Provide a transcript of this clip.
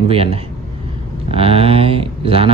Viền này. Đấy, giá.